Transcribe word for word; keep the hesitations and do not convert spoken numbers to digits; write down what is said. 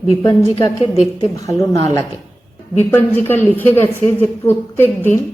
বিপঞ্জিকাকে দেখতে ভালো না লাগে। বিপঞ্জিকা লিখে গেছে যে প্রত্যেক দিন।